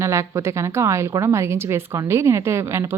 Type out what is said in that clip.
లేకపోతే కనుక ఆయిల్ కూడా మరిగించి వేసుకోండి. నేనైతే వెన్నపూస.